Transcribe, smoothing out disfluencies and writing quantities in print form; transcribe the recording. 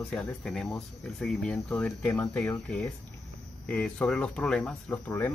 Sociales tenemos el seguimiento del tema anterior, que es sobre los problemas.